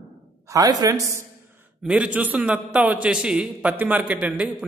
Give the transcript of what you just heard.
Hi friends, మీరు చూస్తున్నంతా వచ్చేసి పత్తి మార్కెట్ అండి. ఇప్పుడు.